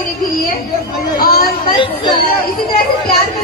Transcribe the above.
के लिए और बस इसी तरह से प्यार।